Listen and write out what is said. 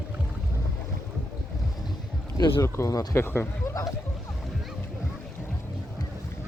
Jeziorko nad Chechłem.